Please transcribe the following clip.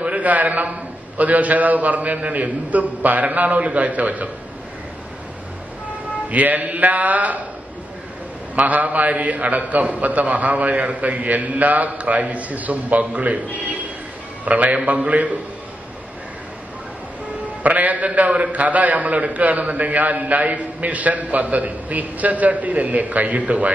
ഒരു കാരണം പ്രതിപക്ഷ നേതാവ് പറഞ്ഞു തന്നെയാണ്, എന്ത് ഭരണമാണ് ഓല് കാഴ്ചവെച്ചത്. എല്ലാ മഹാമാരി അടക്കം, ഇപ്പത്തെ മഹാമാരി അടക്കം എല്ലാ ക്രൈസിസും ബങ്കിൾ ചെയ്തു. പ്രളയം ബങ്കിൾ ചെയ്തു. പ്രളയത്തിന്റെ ഒരു കഥ നമ്മൾ എടുക്കുകയാണെന്നുണ്ടെങ്കിൽ ആ ലൈഫ് മിഷൻ പദ്ധതി പിച്ചച്ചട്ടിയിലല്ലേ കൈയിട്ട്.